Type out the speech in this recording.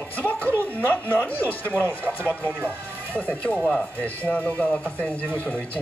つば九郎、何をしてもらうんですか、つば九郎には。そうですね、今日は信濃川河川事務所の一